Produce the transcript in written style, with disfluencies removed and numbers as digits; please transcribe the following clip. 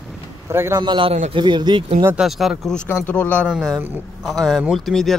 Programmalarini qilib berdik. Undan tashqari круиз контроль larini, multimedia.